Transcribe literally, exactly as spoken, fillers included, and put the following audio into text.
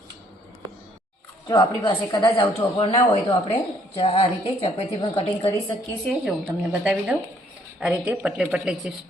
જો આપણી પાસે કદાચ આવું ચોપર ના હોય તો આપણે આ રીતે ચપ્પેથી પણ કટિંગ કરી શકીએ છીએ. જો હું તમને બતાવી દઉં, આ રીતે પતલે પતલે ચિપ્સ.